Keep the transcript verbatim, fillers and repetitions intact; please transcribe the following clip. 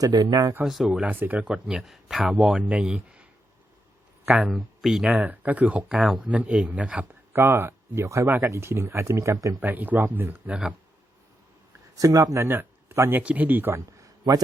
จะเดินหน้าเข้าสู่ราศีกรกฎเนี่ยถาวรใน กลางปีหน้าก็คือ หกสิบเก้า นั่นเองนะครับ ก็เดี๋ยวค่อยว่ากันอีกทีหนึ่งอาจจะมีการเปลี่ยนแปลงอีกรอบหนึ่งนะครับ ซึ่งรอบนั้นน่ะตอนนี้คิดให้ดีก่อนว่าจะ